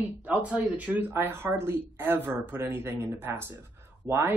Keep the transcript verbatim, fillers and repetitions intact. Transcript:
I'll tell you the truth, I hardly ever put anything into passive. Why?